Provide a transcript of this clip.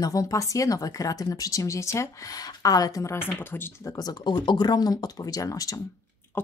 Nową pasję, nowe kreatywne przedsięwzięcie, ale tym razem podchodzić do tego z ogromną odpowiedzialnością.